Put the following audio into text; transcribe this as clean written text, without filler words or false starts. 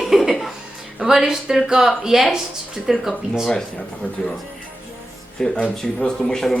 Wolisz tylko jeść, czy tylko pić? No właśnie, o to chodziło. Ty, a, czyli po prostu musiałbym.